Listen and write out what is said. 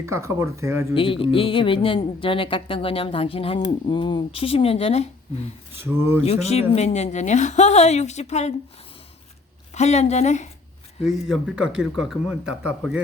깎아버릇 돼가지고 지금 이게 몇 년 전에 깎던 거냐면 당신 한 70년 전에? 시원시원하잖아. 60 몇 년 전에? 68, 8년 전에? 그 연필 깎기로 깎으면 답답하게.